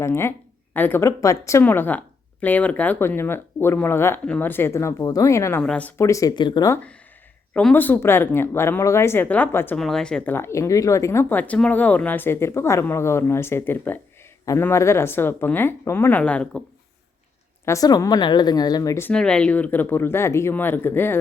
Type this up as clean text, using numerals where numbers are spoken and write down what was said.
அதுக்கப்புறம் பச்சை மிளகா ஃப்ளேவருக்காக கொஞ்சமாக ஒரு மிளகா இந்த மாதிரி சேர்த்துனா போதும். ஏன்னா நம்ம ரசப்பொடி சேர்த்திருக்கிறோம். ரொம்ப சூப்பராக இருக்குங்க. வர மிளகாய் சேர்த்தலாம், பச்சை மிளகாய் சேர்த்தலாம். எங்கள் வீட்டில் பார்த்திங்கன்னா பச்சை மிளகா ஒரு நாள் சேர்த்திருப்பேன், வர மிளகா ஒரு நாள் சேர்த்திருப்பேன். அந்த மாதிரி தான் ரசம் வைப்பேங்க. ரொம்ப நல்லாயிருக்கும். ரசம் ரொம்ப நல்லதுங்க. அதில் மெடிசினல் வேல்யூ இருக்கிற பொருள் தான் அதிகமாக இருக்குது.